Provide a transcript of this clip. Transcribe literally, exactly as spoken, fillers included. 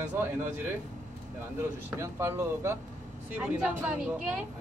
에너지를 네, 만들어 주시면 팔로워가 swivel이나 하는 거, 안정감 있게. 어,